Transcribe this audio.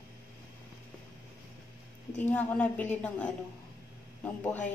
Hindi nga ako nabili ng ano, ng buhay.